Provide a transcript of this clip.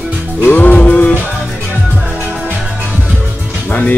Oh. Nani.